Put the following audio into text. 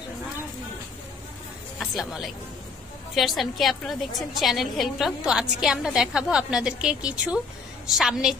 আসসালামু আলাইকুম ভিউয়ার্স, আমি কি আপনারা দেখছেন চ্যানেল হেল্প। তো আজকে আমরা দেখাবো আপনাদেরকে কিছু সামনে।